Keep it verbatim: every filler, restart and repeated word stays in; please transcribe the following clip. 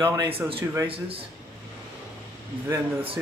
Dominates those two races, then the